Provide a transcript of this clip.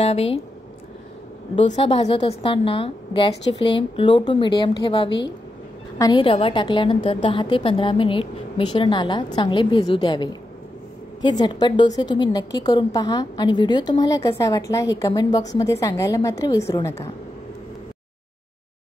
द्यावे. डोसा भाजत असताना गॅसची flame low to medium ठेवावी आणि रवा टाकल्यानंतर 10 ते 15 मिनिट मिश्रणाला चांगले भिजू द्यावे. हे झटपट डोसे तुम्ही नक्की करून पहा आणि व्हिडिओ तुम्हाला कसा वाटला हे कमेंट बॉक्समध्ये सांगायला मात्र विसरू नका.